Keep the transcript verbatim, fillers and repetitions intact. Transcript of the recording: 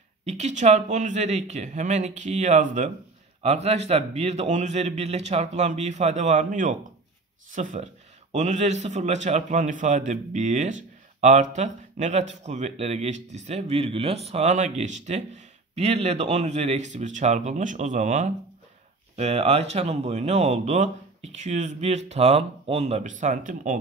iki çarpı on üzeri iki. Hemen ikiyi yazdım. Arkadaşlar bir de on üzeri bir ile çarpılan bir ifade var mı? Yok. sıfır. on üzeri sıfır ile çarpılan ifade bir. Artık negatif kuvvetlere geçtiyse virgülün sağına geçti. bir ile de on üzeri eksi bir çarpılmış. O zaman e, Ayça'nın boyu ne oldu? iki yüz bir tam onda bir santim oldu.